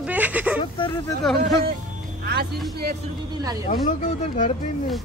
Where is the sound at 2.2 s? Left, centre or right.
Right.